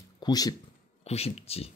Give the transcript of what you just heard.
90G.